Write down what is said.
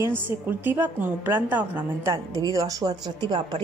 Se cultiva como planta ornamental debido a su atractiva apariencia.